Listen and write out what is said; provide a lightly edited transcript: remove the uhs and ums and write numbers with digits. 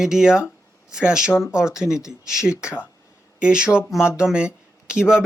Media, fashion, অর্থনীতি, শিক্ষা এসব মাধ্যমে কীভাবে।